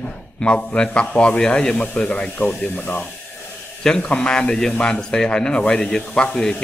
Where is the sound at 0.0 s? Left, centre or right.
Left.